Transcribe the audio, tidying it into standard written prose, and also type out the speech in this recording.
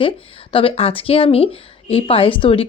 তবে আজকে আমি এই পায়েস তৈরি।